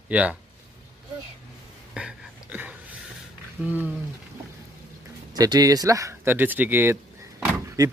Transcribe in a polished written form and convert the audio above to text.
Ya. Jadi lah tadi sedikit.